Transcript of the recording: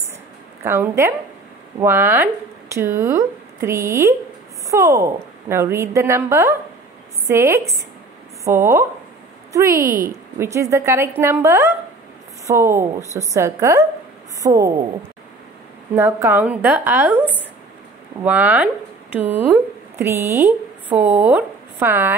Count them. 1, 2, 3, 4. Now read the number. 6, 4, 3. Which is the correct number? 4. So circle 4. Now count the owls. 1, 2, 3, 4, 5.